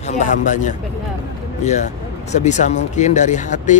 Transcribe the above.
Hamba-hambanya. Benar. Ya, sebisa mungkin dari hati.